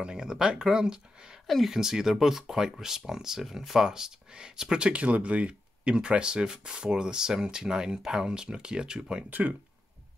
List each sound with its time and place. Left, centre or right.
0.0 s speech: centre
9.3 s speech: right